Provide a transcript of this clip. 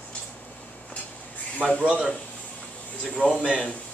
My brother is a grown man.